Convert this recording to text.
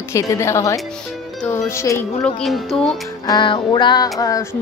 খেতে দেওয়া হয়। তো সেইগুলো কিন্তু ওরা।